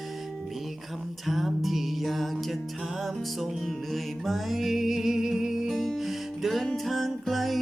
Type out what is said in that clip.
มีคำถามที่อยากจะถามทรงเหนื่อยไหม เดินทางไกล